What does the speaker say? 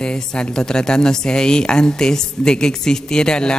De Salto, tratándose ahí antes de que existiera la